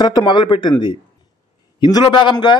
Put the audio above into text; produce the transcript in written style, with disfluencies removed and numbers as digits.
కసరత్తు మొదలుపెట్టింది. ఇందులో భాగంగా